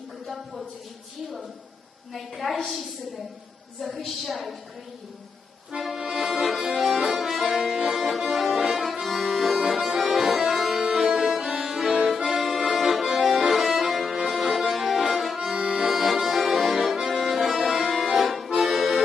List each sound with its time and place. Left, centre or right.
2.1 s a woman's voice: centre
3.8 s a woman's voice: centre
6.0 s accordion: centre
6.2 s accordion: centre
8.7 s accordion: centre
10.9 s music: centre
11.5 s accordion: centre
15.5 s accordion: right
15.8 s accordion: centre